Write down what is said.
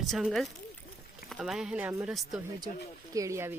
જંગલ. હવે અહીંયા હે ને આમ રસ્તો હે, જો કેળી આવી.